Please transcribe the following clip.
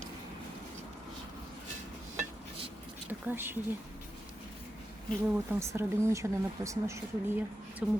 Така ще є. Можливо, там всередині нічого не написано, що тут є в цьому.